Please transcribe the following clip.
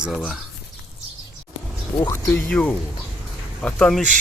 Ух ти йо! А там іще.